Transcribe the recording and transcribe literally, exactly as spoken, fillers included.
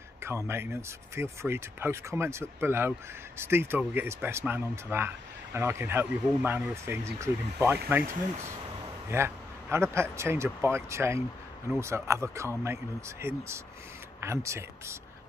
Car maintenance, feel free to post comments below. Steve Dog will get his best man onto that, and I can help you with all manner of things, including bike maintenance, yeah, how to pet change a bike chain, and also other car maintenance hints and tips.